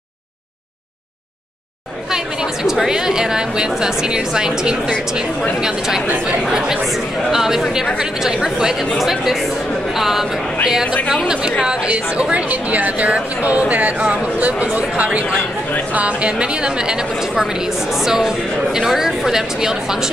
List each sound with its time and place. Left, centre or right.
2.0 s a woman's voice: centre
12.4 s a woman's voice: right; by 20.1 s centre